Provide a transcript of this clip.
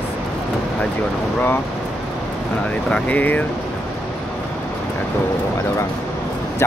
Haji warna umrah. Hari terakhir. Aduh, ada orang.